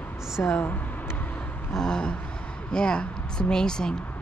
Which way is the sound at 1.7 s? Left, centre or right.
Centre.